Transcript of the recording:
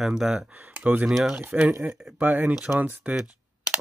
That goes in here. If by any chance the